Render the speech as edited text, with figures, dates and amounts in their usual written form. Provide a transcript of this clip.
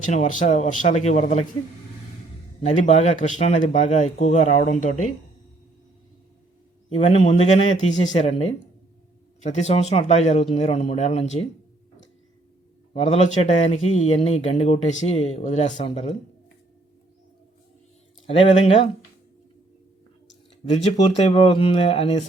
వచ్చిన వర్షాలకి వరదలకి నది బాగా, కృష్ణా నది బాగా ఎక్కువగా రావడంతో ఇవన్నీ ముందుగానే తీసేశారండి. ప్రతి సంవత్సరం అట్లాగే జరుగుతుంది 2-3 ఏళ్ళ నుంచి. వరదలు వచ్చే టయానికి ఇవన్నీ గండి కొట్టేసి వదిలేస్తూ ఉంటారు. అదేవిధంగా బ్రిడ్జి పూర్తయిపోతుంది అనే.